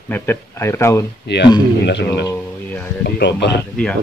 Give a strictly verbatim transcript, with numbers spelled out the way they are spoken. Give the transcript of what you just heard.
Mepet akhir tahun. Iya, hmm. benar benar. Iya, jadi Oktober. Kemarin, iya.